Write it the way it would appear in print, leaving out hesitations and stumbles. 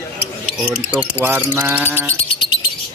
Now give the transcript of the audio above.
Untuk warna.